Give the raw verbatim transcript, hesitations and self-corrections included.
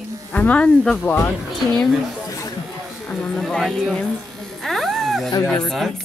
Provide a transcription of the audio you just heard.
I'm on the vlog team. I'm on the vlog team. Oh, you're.